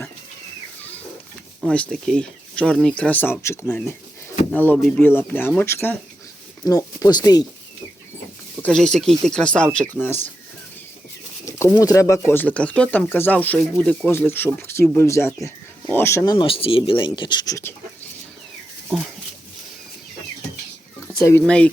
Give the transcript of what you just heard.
Ось такий чорний красавчик у мене. На лобі біла плямочка. Ну, постій. Покажись, який ти красавчик у нас. Кому треба козлика? Хто там казав, що як буде козлик, щоб хотів би взяти? О, ще на носці є біленьке чуть-чуть. О. Це від моєї.